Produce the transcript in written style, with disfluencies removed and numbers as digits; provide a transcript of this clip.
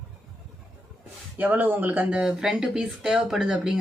எவ்வளோ உங்களுக்கு அந்த ஃப்ரண்ட்டு பீஸ் தேவைப்படுது அப்படிங்கிற.